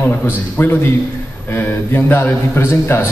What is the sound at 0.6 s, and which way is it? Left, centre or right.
A man's voice, left.